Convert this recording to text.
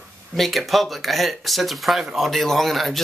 Make it public. I had it set to private all day long, and I